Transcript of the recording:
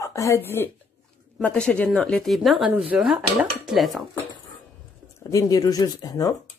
هذه المطيشه ديالنا اللي طيبنا غنوزعوها على ثلاثة. غادي نديرو جزء هنا.